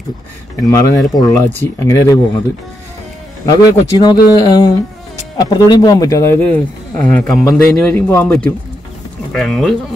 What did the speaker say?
നെന്മാറ നേരെ പൊള്ളാച്ചി അങ്ങനെ വരെ പോകുന്നത്. നമുക്ക് കൊച്ചി നമുക്ക് അപ്പുറത്തോടെയും പോകാൻ പറ്റും, അതായത് കമ്പന്തേനി വരെയും പോകാൻ പറ്റും. അപ്പോൾ ഞങ്ങൾ